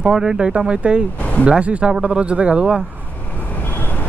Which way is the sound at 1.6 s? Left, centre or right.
Right.